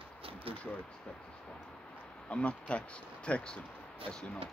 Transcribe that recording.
I'm pretty sure it's Texas Farm. I'm not Texan, as you know.